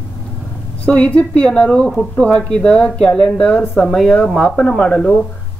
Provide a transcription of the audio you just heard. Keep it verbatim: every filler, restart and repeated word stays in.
So ಈಜಿಪ್ತಿಯನ್ನರು ಹುಟ್ಟು ಹಾಕಿದ calendar ಸಮಯ ಮಾಪನ ಮಾಡಲು.